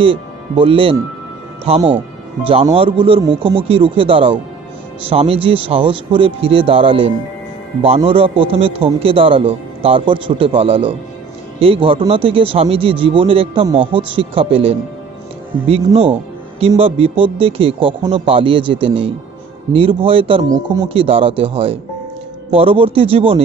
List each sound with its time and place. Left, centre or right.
0.0 s a man's voice: right